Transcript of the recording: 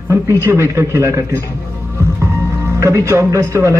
हम पीछे बैठकर खेला करते थे। कभी चौक डस्टर वाला।